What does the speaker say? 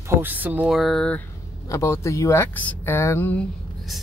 Post some more about the UX and